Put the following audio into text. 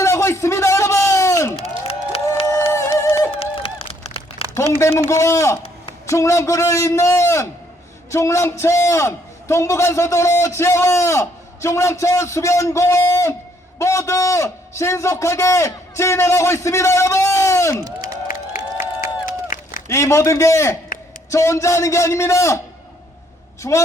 하고 있습니다, 여러분! 동대문구와 중랑구를 잇는 중랑천 동부간선도로 지하와 중랑천 수변공원 모두 신속하게 진행하고 있습니다, 여러분! 이 모든 게 저 혼자 하는 게 아닙니다.